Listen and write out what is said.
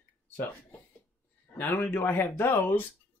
So, not only do I have those,